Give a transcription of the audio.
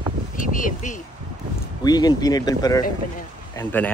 PB&B. Vegan peanut butter and banana. And banana.